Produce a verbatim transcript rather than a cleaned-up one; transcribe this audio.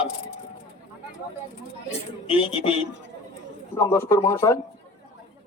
এই জিপির ইসলাম লস্কর মহাশয়।